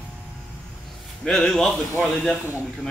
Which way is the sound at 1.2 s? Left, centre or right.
Centre.